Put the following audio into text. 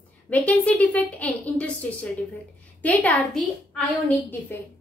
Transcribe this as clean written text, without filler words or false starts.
Vacancy defect and interstitial defect. That are the ionic defect.